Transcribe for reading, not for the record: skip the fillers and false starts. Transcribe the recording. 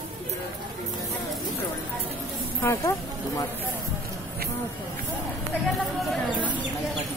हा का? हा का?